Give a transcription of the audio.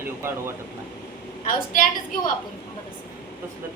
Video काढू वाटत नाही. अहो, स्टँडच घेऊ आपण, थांबा तसं. तसलं.